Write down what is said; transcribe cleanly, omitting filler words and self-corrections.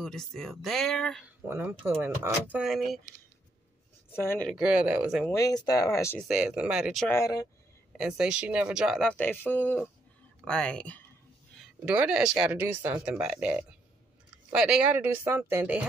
Food is still there when I'm pulling off, honey. So, honey, the girl that was in Wingstop, how she said somebody tried her and say she never dropped off their food. Like, DoorDash got to do something about that. Like, they got to do something. They